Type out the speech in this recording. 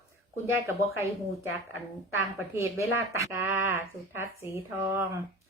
คุณยายกับบ่ใครฮูจักอันต่างประเทศเวลาตาสุทัศน์สีทอง